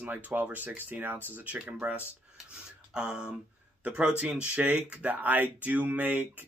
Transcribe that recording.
Like 12 or 16 ounces of chicken breast. The protein shake that I do make